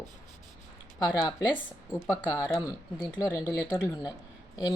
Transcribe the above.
పరా ప్లస్ ఉపకారం. దీంట్లో రెండు లెటర్లు ఉన్నాయి.